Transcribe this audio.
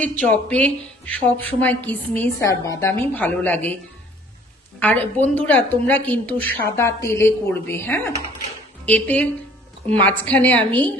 চপে সব সময় কিশমিশ আর বাদামই ভালো লাগে। আর বন্ধুরা, তোমরা কিন্তু সাদা তেলে করবে, হ্যাঁ। এতে মাঝখানে আমি